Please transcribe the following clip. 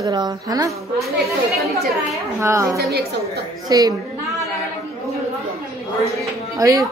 लग रहा है ना? हाँ सेम। अरे।